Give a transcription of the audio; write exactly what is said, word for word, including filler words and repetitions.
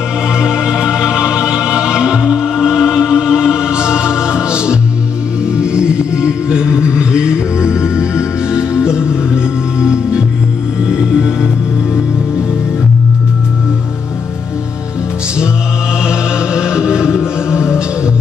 Sleep in heavenly peace. Silent.